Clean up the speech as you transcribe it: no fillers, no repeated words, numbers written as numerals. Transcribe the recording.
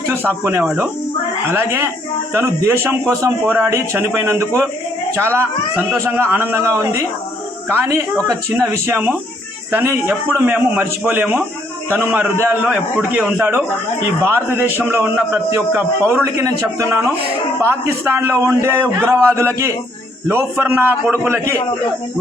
సాక్కునేవాడు. అలాగే తను దేశం కోసం పోరాడి చనిపోయినందుకు చాలా సంతోషంగా, ఆనందంగా ఉంది. కానీ ఒక చిన్న విషయము, తను ఎప్పుడు మేము మర్చిపోలేము. తను మా హృదయాల్లో ఎప్పటికీ ఉంటాడు. ఈ భారతదేశంలో ఉన్న ప్రతి ఒక్క పౌరులకి నేను చెప్తున్నాను, పాకిస్తాన్లో ఉండే ఉగ్రవాదులకి, లోఫర్ నా కొడుకులకి.